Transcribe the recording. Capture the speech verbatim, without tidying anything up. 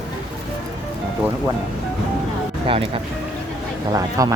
ตัวอ้วนๆเจ้านี่ครับ ตลาดเข้ามา